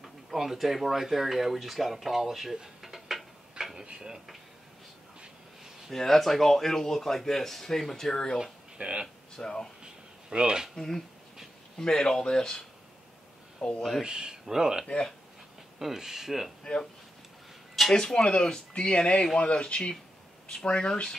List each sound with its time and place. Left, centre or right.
0.0 s speech: centre
3.7 s speech: centre
5.9 s speech: centre
8.7 s speech: right
9.4 s speech: centre
10.3 s speech: right
10.7 s speech: centre
14.0 s speech: centre
17.9 s speech: centre